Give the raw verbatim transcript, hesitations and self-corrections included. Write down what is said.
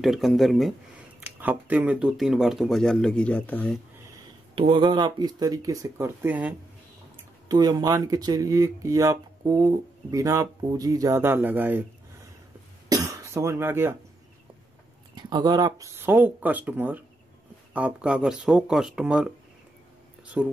के अंदर में हफ्ते में दो तीन बार तो बाजार लग ही जाता है। तो अगर आप इस तरीके से करते हैं तो यह मान के चलिए कि आपको बिना पूंजी ज़्यादा लगाए, समझ में आ गया, अगर आप सौ कस्टमर, आपका अगर सौ कस्टमर शुरू।